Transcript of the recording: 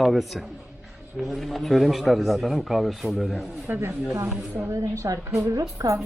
Kahvesi. Söylemişlerdi zaten, değil mi? Kahvesi oluyor diye. Tabii kahvesi oluyor demişler. Kavurup kahve.